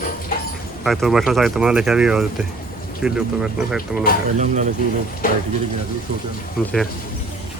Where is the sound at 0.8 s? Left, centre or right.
Centre.